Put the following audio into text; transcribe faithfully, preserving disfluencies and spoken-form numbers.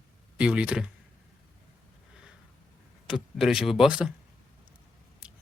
Пів літри. Тут, до речі, вебаста.